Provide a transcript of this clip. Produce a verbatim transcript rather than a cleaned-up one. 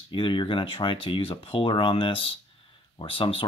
Either you're gonna try to use a puller on this or some sort